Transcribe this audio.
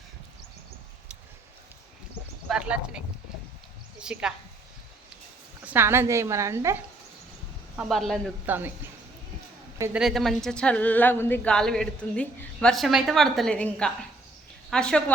బర్రెలు వచ్చినాయి. ఇషిక స్నానం చేయమని అంటే ఆ బర్రెలను చూస్తుంది. వెదర్ అయితే మంచిగా చల్లగా ఉంది, గాలి పెడుతుంది, వర్షం అయితే పడతలేదు ఇంకా. అశోక్.